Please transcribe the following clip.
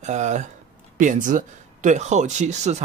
贬值对后期市场。